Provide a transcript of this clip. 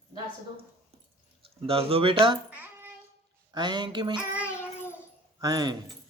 دس دو۔ دس دو بیٹا۔ ایں کیویں؟ ایں۔